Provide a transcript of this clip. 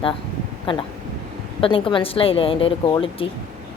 കണ്ട, ഇപ്പം നിങ്ങൾക്ക് മനസ്സിലായില്ലേ അതിന്റെ ഒരു ക്വാളിറ്റി.